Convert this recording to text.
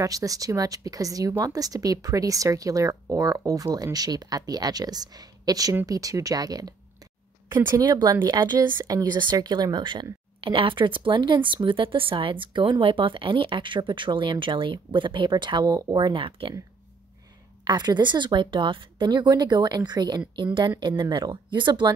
Stretch this too much because you want this to be pretty circular or oval in shape at the edges. It shouldn't be too jagged. Continue to blend the edges and use a circular motion. And after it's blended and smooth at the sides, go and wipe off any extra petroleum jelly with a paper towel or a napkin. After this is wiped off, then you're going to go and create an indent in the middle. Use a blunt